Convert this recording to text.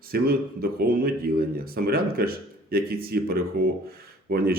Силу духовного ділення. Самарянка ж, як і ці переховані.